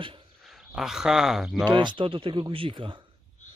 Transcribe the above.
Aha, no. I to jest to do tego guzika.